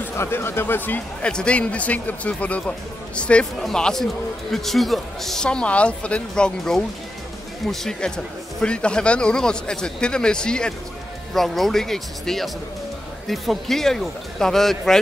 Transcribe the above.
Og det må jeg sige, altså det er en af de ting, der betyder for noget for. Steffen og Martin betyder så meget for den rock and roll musik, altså, fordi der har været en undergrunds, altså det der med at sige, at rock and roll ikke eksisterer, så det fungerer jo. Der har været.